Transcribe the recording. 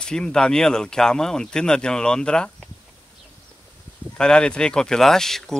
Fim Daniel îl cheamă, un tânăr din Londra, care are trei copilași cu